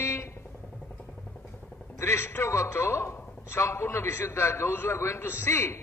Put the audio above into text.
Drishtogato Sampurna Vishuddha, those who are going to see.